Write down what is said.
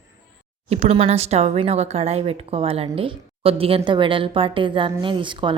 ఇప్పుడు మనం స్టవ్ మీద ఒక కడాయి పెట్టుకోవాలండి. కొద్దిగంత వెడల్పాటి దాన్నే తీసుకోవాలి.